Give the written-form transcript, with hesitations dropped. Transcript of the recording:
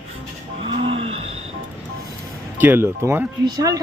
কি হলো তোমার? বিশাল।